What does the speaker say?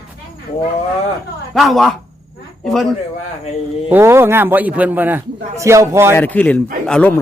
โอ้ งามวะอีเพิ่น ได้ว่าให้ โอ้งามบ่อีเพิ่นบ่นะเสี่ยวพอคือเล่นอารมณ์